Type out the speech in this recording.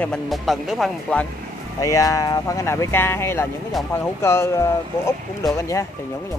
Thì mình một tuần tưới phân một lần. Thì phân NPK hay là những cái dòng phân hữu cơ của Úc cũng được anh chị ha. Thì những cái dòng